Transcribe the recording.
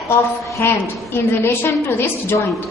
Of hand in relation to this joint.